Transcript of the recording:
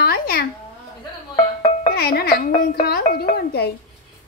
Khói nha. Cái này nó nặng nguyên khối cô chú anh chị.